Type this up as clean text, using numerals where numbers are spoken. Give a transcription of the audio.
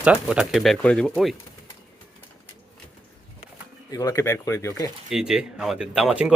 ওটাকে বের করে দিব, ওই এগুলোকে বের করে দিই। ওকে, এই যে আমাদের দামাচিং।